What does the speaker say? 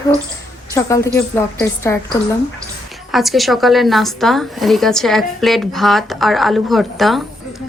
হোক, সকাল থেকে ব্লগটা স্টার্ট করলাম। আজকে সকালের নাস্তা, এদিকে আছে এক প্লেট ভাত আর আলু ভর্তা।